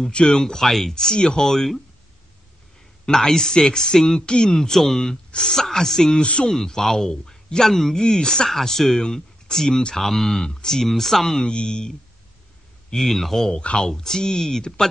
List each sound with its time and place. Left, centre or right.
0.1 s speech: left
0.4 s speech: centre
0.9 s speech: left
3.1 s speech: centre
5.1 s speech: left
8.5 s speech: centre
10.5 s speech: centre
11.4 s speech: left
12.9 s speech: centre